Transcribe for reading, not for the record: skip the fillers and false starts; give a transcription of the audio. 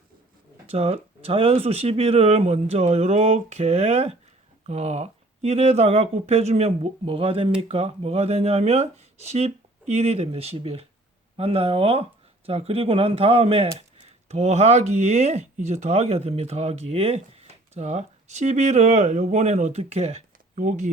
자, 자연수 11을 먼저 이렇게 1에다가 곱해주면 뭐가 됩니까? 뭐가 되냐면 11이 됩니다. 11. 맞나요? 자, 그리고 난 다음에 더하기, 이제 더하기가 됩니다. 더하기. 자, 11을 요번에는 어떻게? 여기.